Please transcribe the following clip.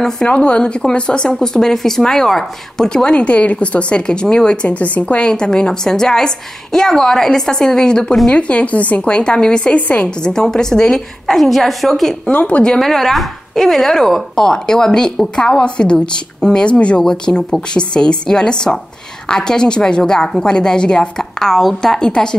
No final do ano que começou a ser um custo-benefício maior, porque o ano inteiro ele custou cerca de 1.850, 1.900 reais, e agora ele está sendo vendido por 1.550 a 1.600. Então o preço dele a gente já achou que não podia melhorar e melhorou. Ó, eu abri o Call of Duty, o mesmo jogo aqui no Poco X6, e olha só. Aqui a gente vai jogar com qualidade gráfica alta e taxa